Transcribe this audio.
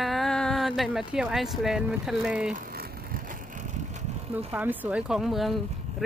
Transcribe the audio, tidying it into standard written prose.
ได้มาเที่ยวไอซ์แลนด์มาทะเล ดูความสวยของเมือง